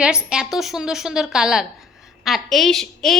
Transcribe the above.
এত সুন্দর সুন্দর কালার। আর এই এই।